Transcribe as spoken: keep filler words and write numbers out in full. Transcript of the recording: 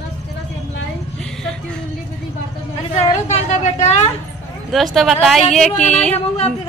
दोस्तों बताइए कि।